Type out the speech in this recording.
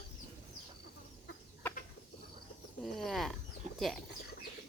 เพื่อจะ